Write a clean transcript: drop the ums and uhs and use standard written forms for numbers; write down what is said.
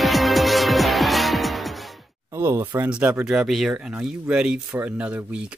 Hello, friends, Dapper Draby here, and are you ready for another week